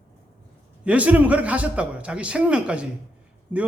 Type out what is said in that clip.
예수님은 그렇게 하셨다고요. 자기 생명까지.